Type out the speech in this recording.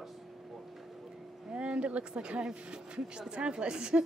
And it looks like I've pooched the tablet.